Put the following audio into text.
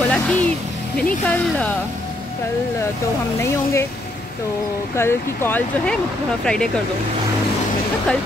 बोला कि मिनी कल तो हम नहीं होंगे, तो कल की कॉल जो है वो फ्राइडे कर दो। मैंने कहा कल।